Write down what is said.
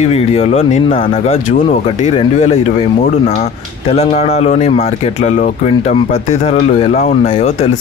ఈ వీడియోలో నిన్న అనగా జూన్ 1, 2023న తెలంగాణలోని మార్కెట్లలో క్వింటం పత్తి ధరలు ఎలా ఉన్నాయో తెలుసు.